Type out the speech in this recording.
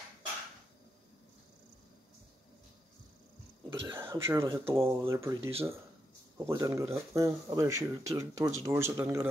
But I'm sure it'll hit the wall over there pretty decent. Hopefully it doesn't go down. I better shoot it towards the door so it doesn't go down.